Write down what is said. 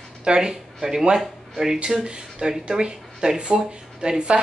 30, 31, 32, 33, 34, 35.